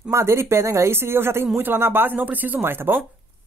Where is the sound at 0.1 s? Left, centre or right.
Right.